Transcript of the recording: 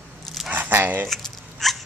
係。